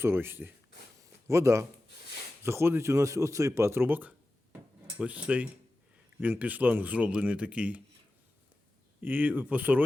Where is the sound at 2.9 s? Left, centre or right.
Right.